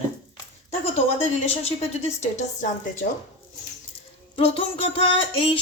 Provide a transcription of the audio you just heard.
দেখো, তোমাদের রিলেশনশিপের যদি স্ট্যাটাস জানতে চাও, প্রথম কথা এই।